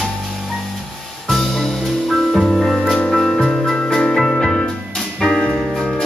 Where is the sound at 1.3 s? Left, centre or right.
Centre.